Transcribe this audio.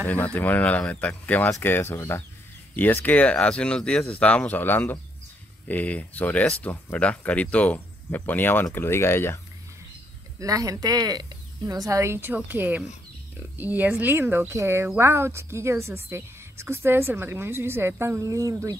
El matrimonio no es la meta, qué más que eso, ¿verdad? Y es que hace unos días estábamos hablando sobre esto, ¿verdad? Carito me ponía, bueno, que lo diga ella. La gente nos ha dicho que, y es lindo, que wow, chiquillos, es que ustedes, el matrimonio suyo se ve tan lindo y